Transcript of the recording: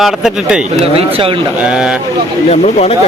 പാടത്തിട്ടിട്ടേ. Reach ആകണ്ട. നമ്മൾ പണം.